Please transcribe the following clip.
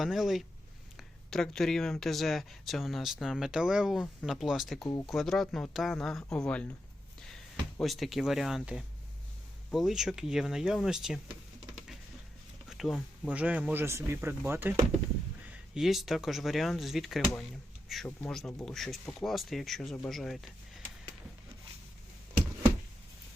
Панелей тракторів МТЗ. Це у нас на металеву, на пластикову квадратну та на овальну. Ось такі варіанти поличок є в наявності. Хто бажає, може собі придбати. Є також варіант з відкриванням, щоб можна було щось покласти, якщо забажаєте.